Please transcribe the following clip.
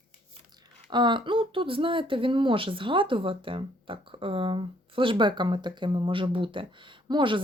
Ну, тут, знаєте, він може згадувати, так, флешбеками такими може бути. Може.